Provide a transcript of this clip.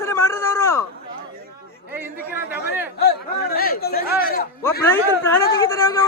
ಮಾಡಿದವರು ಒಬ್ಬ ರೈತರ ಪ್ರಾಣ ತೆಗಿತಾರೆ.